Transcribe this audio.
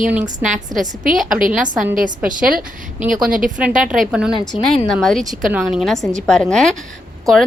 Evening snacks recipe, அப்படி இல்லைனா Sunday special. நீங்கள் கொஞ்சம் டிஃப்ரெண்ட்டாக ட்ரை பண்ணணும்னு நினச்சிங்கன்னா இந்த மாதிரி சிக்கன் வாங்கினீங்கன்னா செஞ்சு பாருங்கள்.